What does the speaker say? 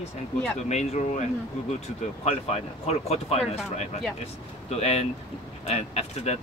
And go to the main draw and go to the quarterfinals, right? Yeah. Yes. So and after that.